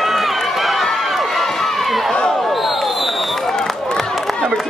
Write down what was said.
Number